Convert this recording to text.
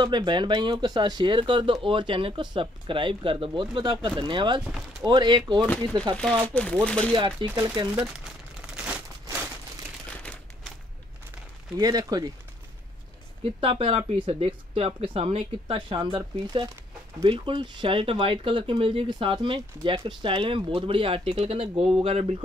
अपने बहन भाइयों के साथ शेयर कर दो और चैनल को सब्सक्राइब कर दो। बहुत बहुत आपका धन्यवाद। और एक और पीस दिखाता हूँ आपको बहुत बढ़िया आर्टिकल के अंदर। ये देखो जी कितना प्यारा पीस है, देख सकते हो आपके सामने कितना शानदार पीस है। बिल्कुल shirt white colour की मिल जाएगी, साथ में जैकेट स्टाइल में बहुत बढ़िया आर्टिकल के अंदर गो वगैरह बिल्कुल।